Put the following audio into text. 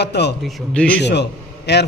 কত? 200। 200। এর।